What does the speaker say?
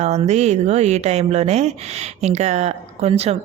ఉంది. ఇదిగో ఈ టైంలోనే ఇంకా కొంచెం.